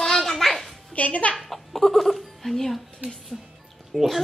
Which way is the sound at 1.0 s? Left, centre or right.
Left.